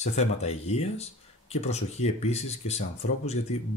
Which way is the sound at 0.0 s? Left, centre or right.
Centre.